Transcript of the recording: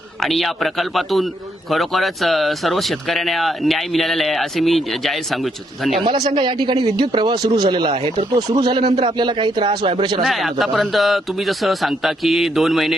आणि या प्रकल्पातून खरोखरच सर्व शेतकऱ्यांना न्याय मिळालेला आहे असे मी जाहीर सांगू इच्छितो. धन्यवाद. मला सांगा, या ठिकाणी विद्युत प्रवाह सुरू झालेला आहे, तर तो सुरू झाल्यानंतर आपल्याला काही त्रास, व्हायब्रेशन? नाही, आतापर्यंत तुम्ही जसं सांगता की 2 महिने.